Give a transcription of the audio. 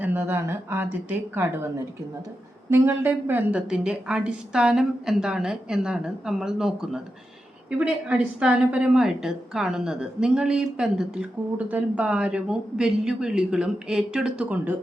എന്നതാണ് ആദ്യത്തെ കാർഡ് വന്നിരിക്കുന്നത്. നിങ്ങളുടെ ബന്ധത്തിന്റെ അടിസ്ഥാനം എന്താണ് എന്നാണ് നമ്മൾ നോക്കുന്നത്. ഇവിടെ അടിസ്ഥാനപരമായിട്ട് കാണുന്നത്, നിങ്ങൾ ഈ ബന്ധത്തിൽ കൂടുതൽ ഭാരവും വെല്ലുവിളികളും ഏറ്റെടുത്തുകൊണ്ട്